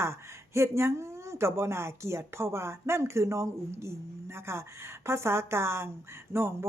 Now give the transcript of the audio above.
เฮ็ดหยังก็บ่น่าเกลียดเพราะว่านั่นคือน้องอุ๋งอิ๋งนะคะ ภาษากลางน้องบ่